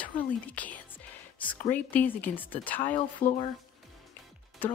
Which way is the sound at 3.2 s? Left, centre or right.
Left.